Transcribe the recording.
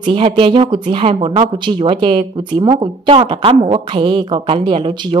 Txiv hais tias yog kuv txiv hais npaum no kuv tsis yuav ces kuv txiv muab kuv coj rov qab mus ua qhev kom kav liam lawv tsis yuav.